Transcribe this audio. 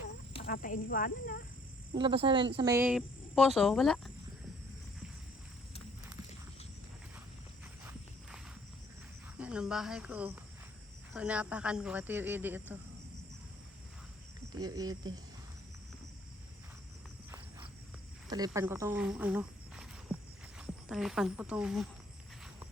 Nakatainiwanan na. Wala ba sa may poso? Wala. Yan ang bahay ko. Ito, inaapakan ko kay Tiyo Edi ito. Kay Tiyo Edi. Talipan ko tong ano. Talipan ko tong.